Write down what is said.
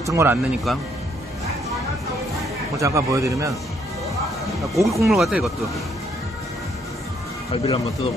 같은 걸 안 넣으니까 뭐 잠깐 보여드리면 고기 국물 같아 이것도. 갈비를 한번 뜯어볼게요.